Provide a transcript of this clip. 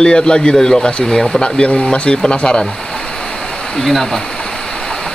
Lihat lagi dari lokasi ini yang masih penasaran. Ingin apa?